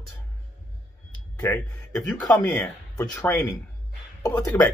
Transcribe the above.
Okay, if you come in for training, oh, take it back.